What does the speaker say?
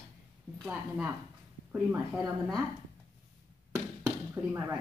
And flatten them out, putting my head on the mat and putting my right